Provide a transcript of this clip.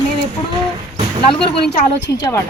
మేము ఎప్పుడూ నలుగురు గురించి ఆలోచించేవాళ్ళం.